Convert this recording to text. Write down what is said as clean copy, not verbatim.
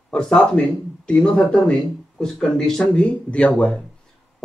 और साथ में तीनों फैक्टर में कुछ कंडीशन भी दिया हुआ है।